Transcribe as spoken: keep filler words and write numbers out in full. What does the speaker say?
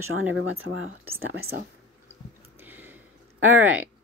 On every once in a while to stop myself. All right.